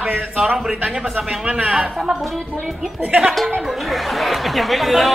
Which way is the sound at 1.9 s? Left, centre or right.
Centre.